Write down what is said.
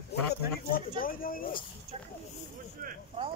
Давай, давай, давай.